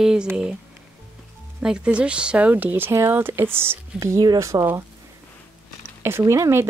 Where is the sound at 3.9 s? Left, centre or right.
Right.